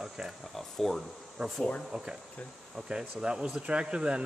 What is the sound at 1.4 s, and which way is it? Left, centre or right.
Speech, centre.